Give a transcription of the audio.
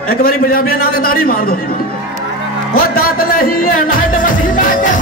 एक बारी पंजाबियां नां ते ताड़ी मार दो। ओ दात नहीं है मैडम।